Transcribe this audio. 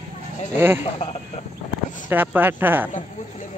ए टमाटर।